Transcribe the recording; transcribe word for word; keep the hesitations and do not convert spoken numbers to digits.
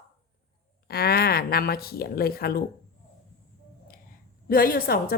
อ่านำมาเขียนเลยค่ะลูก เหลืออยู่สองจำ